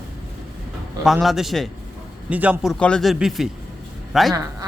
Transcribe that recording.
বাংলাদেশে নিজামপুর কলেজের BP, right? হ্যাঁ।